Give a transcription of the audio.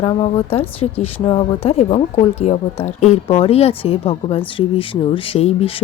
রাম অবতার, শ্রীকৃষ্ণ অবতার এবং কল্কি অবতার। এরপরই আছে ভগবান শ্রী বিষ্ণুর সেই বিশ্ব।